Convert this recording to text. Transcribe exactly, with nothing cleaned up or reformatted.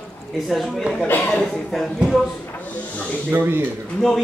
Esa lluvia de capitales extranjeros este, No vinieron. No.